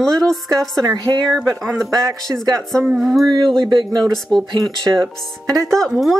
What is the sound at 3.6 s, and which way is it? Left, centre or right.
Speech, right.